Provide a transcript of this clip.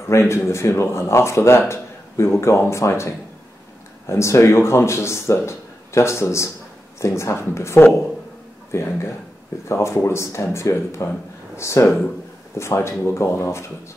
Arranging the funeral, and after that we will go on fighting. And so you're conscious that just as things happened before the anger, after all it's the 10th year of the poem, so the fighting will go on afterwards.